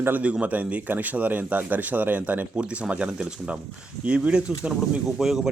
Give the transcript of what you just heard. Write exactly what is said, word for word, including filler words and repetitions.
క్వింటాల దిగుమతి అయింది, కనిష్ట ధర ఎంత, గరిష్ట ధర ఎంత అనే పూర్తి సమాచారం తెలుసుకుంటాము. ఈ వీడియో చూస్తున్నప్పుడు మీకు ఉపయోగపడే.